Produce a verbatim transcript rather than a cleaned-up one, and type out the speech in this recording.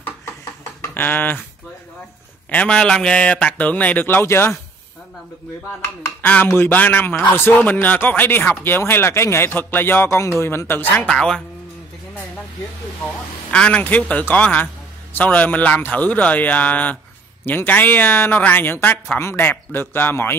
À, em làm nghề tạc tượng này được lâu chưa? Làm được mười ba năm rồi. À, mười ba năm hả? Hồi xưa mình có phải đi học gì không, hay là cái nghệ thuật là do con người mình tự sáng tạo à? Cái này năng khiếu tự có. À, năng khiếu tự có hả? Xong rồi mình làm thử rồi à, những cái nó ra những tác phẩm đẹp được à, mọi.